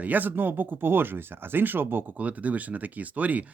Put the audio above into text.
Я з одного боку погоджуюся, а з іншого боку, коли ти дивишся на такі історії,